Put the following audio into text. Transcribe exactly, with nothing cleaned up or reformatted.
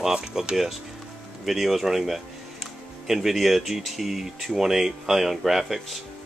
Optical disc. Video is running the NVIDIA G T two one eight Ion graphics.